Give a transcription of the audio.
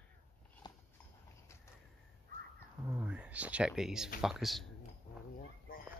Alright, let's check these fuckers.